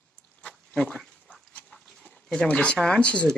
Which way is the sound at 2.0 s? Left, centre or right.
Centre.